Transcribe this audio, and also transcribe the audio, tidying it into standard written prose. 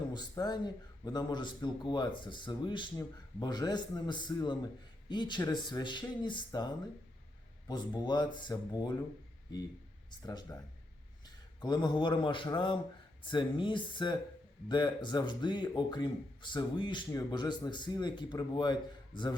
Стані вона може спілкуватися з Всевишнім, божественними силами і через священні стани позбуватися болю і страждань. Коли ми говоримо ашрам, це місце, де завжди, окрім Всевишньої, божественних сил, які перебувають, завжди.